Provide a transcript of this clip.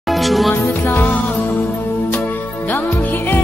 Chuan tlang dang hi.